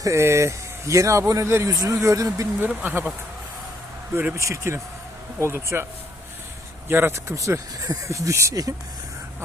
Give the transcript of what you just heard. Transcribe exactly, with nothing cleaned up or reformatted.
Ee, yeni aboneler yüzümü gördü mü bilmiyorum. Aha bak. Böyle bir çirkinim. Oldukça yaratıkımsı bir şeyim.